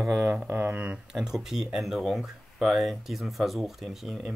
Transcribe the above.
Entropieänderung bei diesem Versuch, den ich Ihnen eben